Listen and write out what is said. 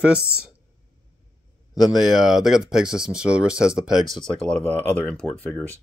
Fists. Then they got the peg system, so the wrist has the pegs, so it's like a lot of other import figures.